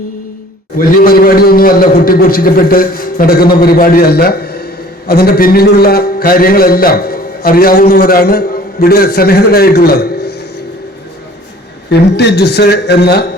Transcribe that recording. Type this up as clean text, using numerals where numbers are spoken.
വലിയ പരിപാടിയൊന്നുമല്ല, കൊട്ടിഘോഷിക്കപ്പെട്ട് നടക്കുന്ന പരിപാടിയല്ല. അതിന്റെ പിന്നിലുള്ള കാര്യങ്ങളെല്ലാം അറിയാവുന്നവരാണ് ഇവിടെ സന്നിഹിതരായിട്ടുള്ളത്. MT ജുസെ എന്ന